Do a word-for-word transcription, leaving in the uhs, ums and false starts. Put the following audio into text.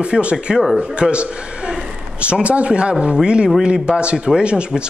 Feel secure, because sometimes we have really, really bad situations with